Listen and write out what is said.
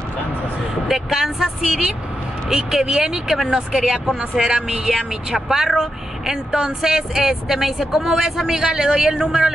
Kansas City. De Kansas City, y que viene y que nos quería conocer a mí y a mi chaparro. Entonces, me dice, ¿cómo ves, amiga? Le doy el número.